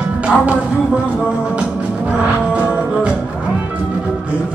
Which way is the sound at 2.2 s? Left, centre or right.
Centre.